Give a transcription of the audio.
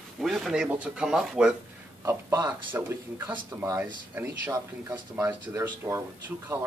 We have been able to come up with a box that we can customize, and each shop can customize to their store with two color.